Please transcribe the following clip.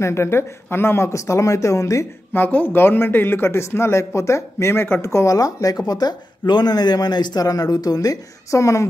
ఏంటంటే, అన్న మాకు స్థలం అయితే ఉంది, మాకు గవర్నమెంటే ఇల్లు కట్టిస్తుందా, లేకపోతే మేమే కట్టుకోవాలా, లేకపోతే లోన్ అనేది ఏమైనా ఇస్తారా అని అడుగుతుంది. సో మనం